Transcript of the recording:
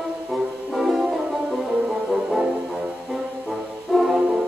(no speech)